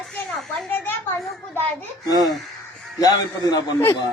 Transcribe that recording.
நான் பண்றதே பண்ணக்கூடாது. ஏன் விருப்பத்துக்கு நான் பண்ணுமா?